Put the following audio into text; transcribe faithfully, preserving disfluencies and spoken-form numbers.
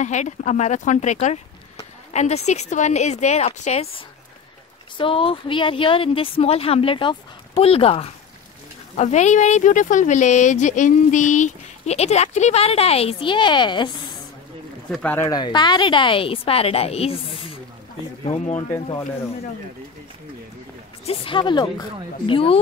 Ahead, a marathon trekker, and the sixth one is there upstairs. So we are here in this small hamlet of Pulga, a very very beautiful village in the, it is actually paradise. Yes, It's a paradise. Paradise, paradise. No mountains all around. Just have a look. Beautiful.